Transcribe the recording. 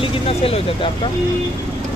कितना सेल हो जाता है आपका?